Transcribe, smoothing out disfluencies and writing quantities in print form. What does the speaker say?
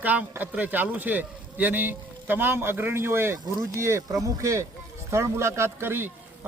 કામ અત્રે ચાલુ છે, જેની તમામ અગ્રણીઓએ, ગુરુજીએ, પ્રમુખે સ્થળ મુલાકાત કરી.